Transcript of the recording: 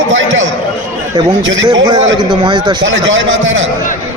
Vital. এবং save হয়ে গেল কিন্তু মহেশ দাস। তাহলে জয় মা তারা।